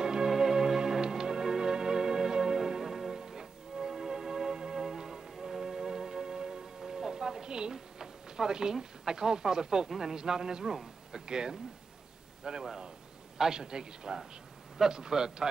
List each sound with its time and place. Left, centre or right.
0.0 s music: right
7.7 s a man's voice: right